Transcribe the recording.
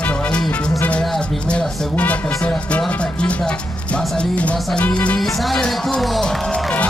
Ahí empieza a acelerar, primera, segunda, tercera, cuarta, quinta. Va a salir, va a salir y sale del tubo.